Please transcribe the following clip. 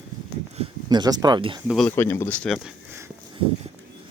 Невже справді до Великодня буде стояти?